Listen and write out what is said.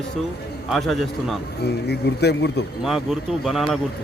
ఆశ చేస్తున్నాను. మీ గుర్తు ఏం గుర్తు? మా గుర్తు బనానా గుర్తు.